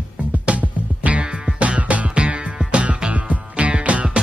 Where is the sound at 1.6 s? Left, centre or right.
Right.